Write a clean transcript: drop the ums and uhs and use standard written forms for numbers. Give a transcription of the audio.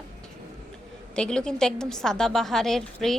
তো এগুলো কিন্তু একদম সাদাবাহারের প্রিন্ট।